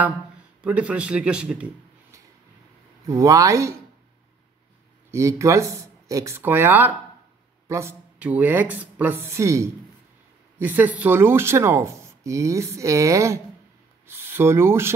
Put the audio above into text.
ഇപ്പോൾ differential equation കിട്ടി. Y equals x square plus 2x plus c is a solution.